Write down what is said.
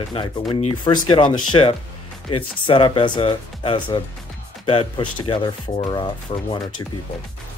At night. But when you first get on the ship, it's set up as a bed pushed together for one or two people.